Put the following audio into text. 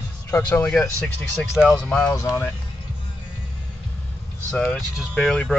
Truck's only got 66,000 miles on it, so it's just barely broke.